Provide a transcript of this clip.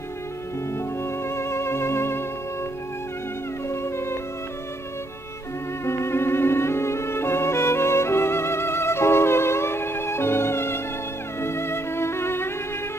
(no speech)